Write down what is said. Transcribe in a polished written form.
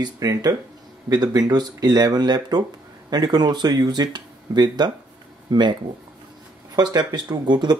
Printer with the Windows 11 laptop, and you can also use it with the MacBook. First step is to go to the